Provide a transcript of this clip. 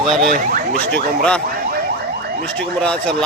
বাজারে মিষ্টি কুমড়া, মিষ্টি কুমড়া আছে।